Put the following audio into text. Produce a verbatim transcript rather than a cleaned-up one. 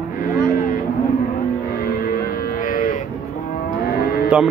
তো আমরা।